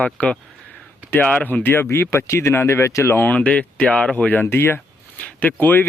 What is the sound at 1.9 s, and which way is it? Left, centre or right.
Speech, left.